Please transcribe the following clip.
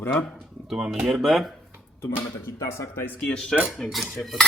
Dobra, tu mamy yerbę. Tu mamy taki tasak tajski jeszcze, jakbyście.